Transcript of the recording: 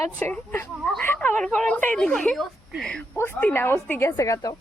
আছে আমার পরানটাই দিকে। অস্থি না, অস্থি গেছে গা তো।